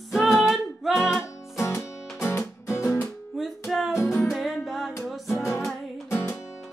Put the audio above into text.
Sunrise without a man by your side.